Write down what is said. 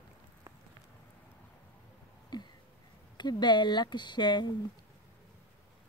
Che bella che sei.